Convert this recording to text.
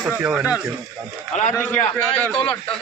હવે નીચે. હાલ હાર્દિક.